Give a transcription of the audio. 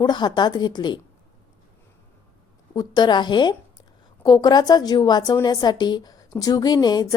हातात घेतले? उत्तर आहे, कोकराचा जीव वाचवण्यासाठी झुगीने.